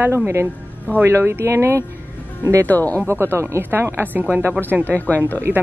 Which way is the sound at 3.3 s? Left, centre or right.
Right.